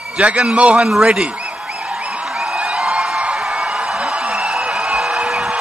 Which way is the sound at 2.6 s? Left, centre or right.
Centre.